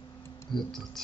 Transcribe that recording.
Этот.